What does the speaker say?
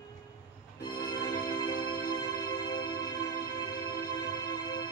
(no speech)